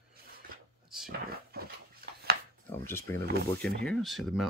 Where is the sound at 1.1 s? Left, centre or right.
Right.